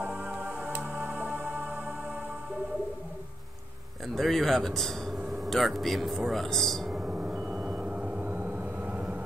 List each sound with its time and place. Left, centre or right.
0.0 s music: right
4.1 s a man's voice: centre
6.9 s vehicle: centre
8.2 s vehicle: right